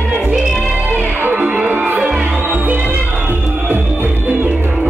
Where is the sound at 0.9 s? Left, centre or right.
Right.